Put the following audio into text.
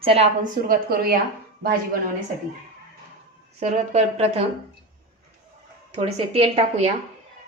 चला आपण सुरुवात करूया भाजी बनवण्यासाठी. सर्वात प्रथम थोडेसे तेल टाकूया.